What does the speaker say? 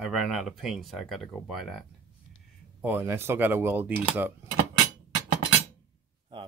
I ran out of paint, so I got to go buy that. Oh, and I still got to weld these up.